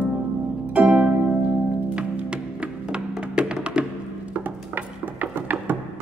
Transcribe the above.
(no speech)